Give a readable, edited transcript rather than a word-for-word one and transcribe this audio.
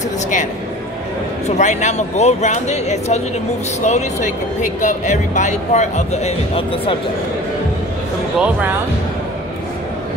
To the scanner. So right now I'm gonna go around it. It tells you to move slowly so you can pick up every body part of the subject. So I'm gonna go around.